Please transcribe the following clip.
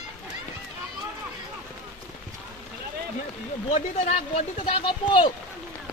বডিতে থাক, বডিতে থাক অপু।